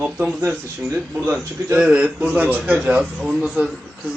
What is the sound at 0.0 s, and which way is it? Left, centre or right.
A man's voice, centre.